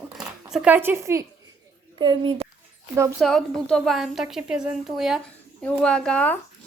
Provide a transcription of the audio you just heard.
Czekajcie chwilkę mi. Dobrze, odbudowałem, tak się prezentuje. I uwaga.